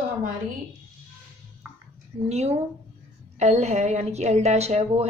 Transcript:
हमारी new L है यानी कि एल डैश है वो।